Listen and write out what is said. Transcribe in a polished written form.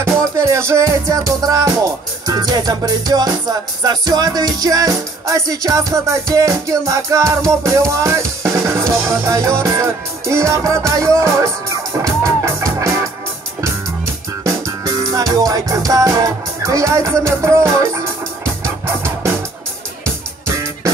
Могу пережить эту драму. Детям придется за все отвечать, а сейчас надо деньги на карму плевать. Все продается, и я продаюсь. Стою гитару, яйцами трусь.